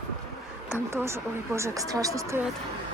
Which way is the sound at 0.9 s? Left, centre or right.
Centre.